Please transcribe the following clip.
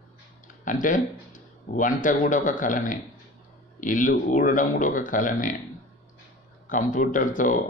అంటే వంట కూడా ఒక కళనే, ఇల్లు ఊడడం కూడా ఒక కళనే, కంప్యూటర్తో.